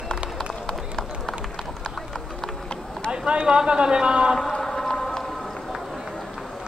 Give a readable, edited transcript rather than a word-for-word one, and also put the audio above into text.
はい、最後赤が出ます。